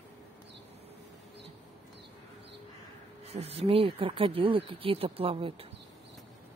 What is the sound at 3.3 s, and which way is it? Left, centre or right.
Speech, right.